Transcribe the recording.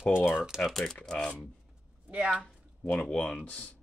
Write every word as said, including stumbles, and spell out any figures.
Pull our epic um, Yeah. one of ones.